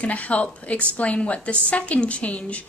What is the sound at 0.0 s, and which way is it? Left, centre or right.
A woman's voice, left.